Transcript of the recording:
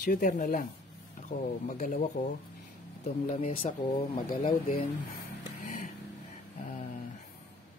Shooter na lang. Ako, magalaw ako. Itong lamesa ko, magalaw din.